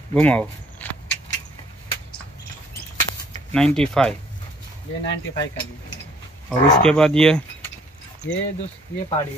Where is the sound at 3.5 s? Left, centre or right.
Centre.